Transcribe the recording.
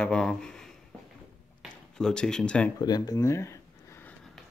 Have a flotation tank put in there.